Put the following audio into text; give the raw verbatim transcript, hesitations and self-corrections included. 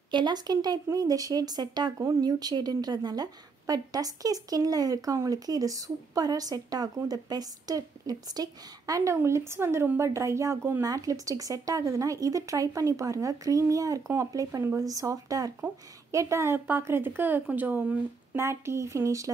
எல்லா ஸ்கின் டைப்புமே இந்த shade set ஆகும் நியூட் ஷேடுன்றதுனால. பட் டஸ்கி ஸ்கின்ல இருக்கவங்களுக்கு இது சூப்பராக செட் ஆகும். The best lipstick. And அவங்க லிப்ஸ் வந்து ரொம்ப ட்ரை ஆகும், matte lipstick set ஆகுதுன்னா இது ட்ரை பண்ணி பாருங்கள். க்ரீமியாக இருக்கும், அப்ளை பண்ணும்போது சாஃப்டாக இருக்கும். எட் பார்க்குறதுக்கு கொஞ்சம் மேட்டி ஃபினிஷில்.